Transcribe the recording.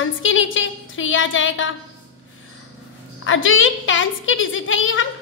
Once के नीचे 3 आ जाएगा। और जो ये टेंस की डिजिट है ये हम